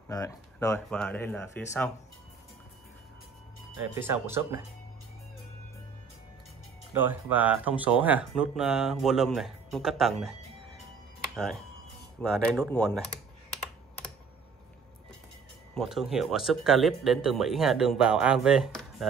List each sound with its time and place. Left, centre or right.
0.1 s speech: centre
3.9 s speech: centre
6.9 s speech: centre
12.2 s speech: centre
15.7 s speech: centre